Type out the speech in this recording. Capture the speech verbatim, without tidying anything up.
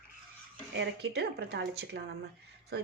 இறக்கிட்டு அப்புறம் தாளிச்சிக்கலாம் நம்ம. ஸோ.